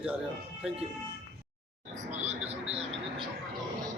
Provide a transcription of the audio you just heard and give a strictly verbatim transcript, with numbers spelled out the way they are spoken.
جا رہیا۔ Thank you. مطلب قسم دے ہیگے نیں پچھوکڑ طور تے۔